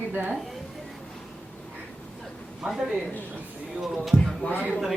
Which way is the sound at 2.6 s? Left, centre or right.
Centre.